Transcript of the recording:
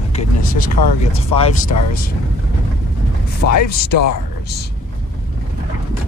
My goodness, this car gets 5 stars. 5 stars.